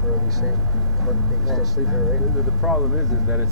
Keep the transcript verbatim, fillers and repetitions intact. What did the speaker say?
For we say, they can still sleep here, right? The, the problem is, is that it's.